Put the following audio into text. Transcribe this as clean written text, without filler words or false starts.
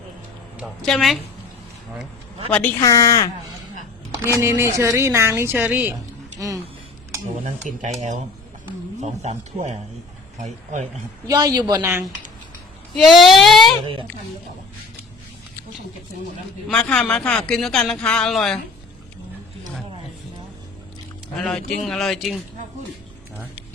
ใช่ไหมสวัสดีค่ะ นี่นี่นี่เชอรี่นางนี่เชอรี่ โอ้นั่งกินไก่แอลสองสามถ้วยอะหอยอ้อย ย่อยอยู่บ่นาง เย้ เชอรี่อะ มาค่ะมาค่ะ กินด้วยกันนะคะ อร่อย อร่อยจริง อร่อยจริง ฮะ